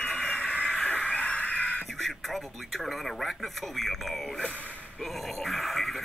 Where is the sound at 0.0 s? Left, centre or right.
Left.